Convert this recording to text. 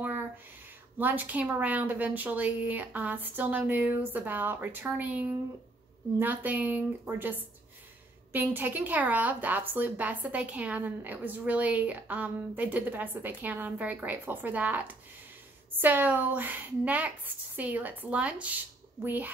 Lunch came around eventually. Still no news about returning, nothing. We're just being taken care of the absolute best that they can. And it was really, they did the best that they can, and I'm very grateful for that. So next, see, let's lunch. We